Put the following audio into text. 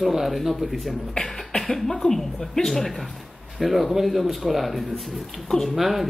Trovare, no, perché siamo d'accordo. Ma comunque, mescola le carte. E allora come le devo mescolare innanzitutto? Così. Normali?